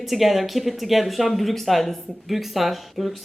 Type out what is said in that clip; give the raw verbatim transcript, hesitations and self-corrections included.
Together, keep it together. Şu an Brüksel'desin. Brüksel, Brüksel.